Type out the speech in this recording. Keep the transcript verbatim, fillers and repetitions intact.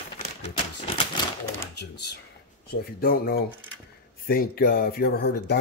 Get these origins. So if you don't know, think uh, if you ever heard of